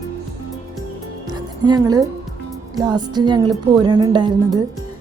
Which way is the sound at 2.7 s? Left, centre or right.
Centre.